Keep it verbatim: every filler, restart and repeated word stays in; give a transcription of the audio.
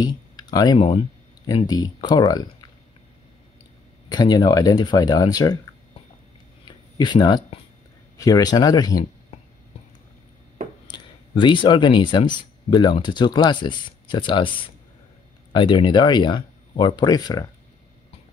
Anemone, and D. Coral. Can you now identify the answer? If not, here is another hint. These organisms belong to two classes, such as either Cnidaria or Porifera.